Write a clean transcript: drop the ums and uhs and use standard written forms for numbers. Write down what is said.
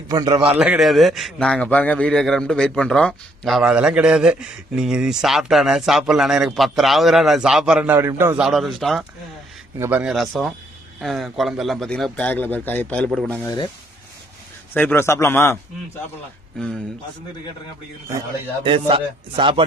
பண்ற மாதிரிலாம் கிடையாது. நாங்கள் பாருங்க வீடியோ எடுக்கிறோம்ட்டு வெயிட் பண்றோம். அவன் அதெல்லாம் கிடையாது. நீங்க நீ சாப்பிட்டானே சாப்பிடலானே எனக்கு 10 ஆகுதுடா நான் சாப்பிட்றேன் அப்படின்ட்டு அவன் சாப்பிட ஆரம்பிச்சிட்டான். இங்க பாருங்க ரசம் குழம்பு எல்லாம் பார்த்தீங்கன்னா பேக்கில் பையில போட்டு கொண்டாங்க. சரி ப்ரோ சாப்பிடலாமா? சாப்பிடலாம். ம். சாப்பாடு.